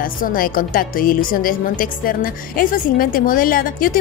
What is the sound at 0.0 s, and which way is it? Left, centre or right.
A woman's voice, left.